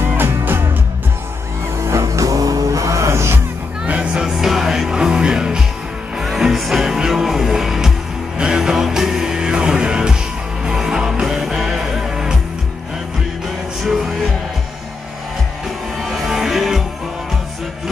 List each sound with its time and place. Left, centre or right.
0.0 s music: right
1.8 s music: right
3.8 s music: centre
16.0 s music: centre